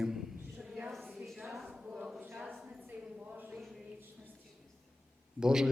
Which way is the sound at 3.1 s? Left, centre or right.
Right.